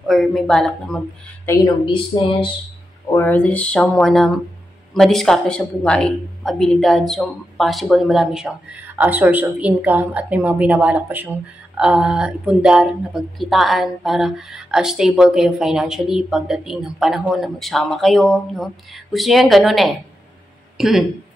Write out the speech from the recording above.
Or may balak na magtayo ng business, or this is someone na madiskarte sa buhay, abilidad, so possible na madami siyang source of income at may mga binabalak pa siyang ipundar na pagkitaan para stable kayo financially pagdating ng panahon na magsama kayo, no? Gusto niya yung ganun eh.